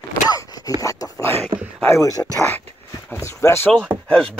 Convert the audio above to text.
He got the flag. I was attacked. This vessel has